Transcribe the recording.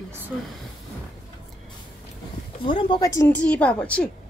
Voramba wakati ndii ipapa chii?